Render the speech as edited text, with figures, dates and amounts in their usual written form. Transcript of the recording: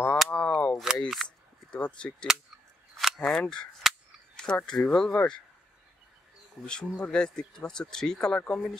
Wow guys, দেখতে পাচ্ছ একটি hand shot revolver, খুবই সুন্দর গাইস, দেখতে পাচ্ছ 3 কালার কম্বিনেশন।